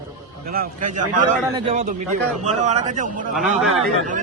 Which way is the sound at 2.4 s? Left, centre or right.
Right.